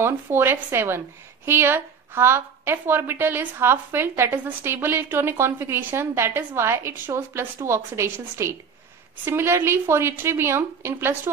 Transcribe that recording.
4f7. Here half f orbital is half filled, that is the stable electronic configuration, that is why it shows plus 2 oxidation state. Similarly for ytterbium, in plus 2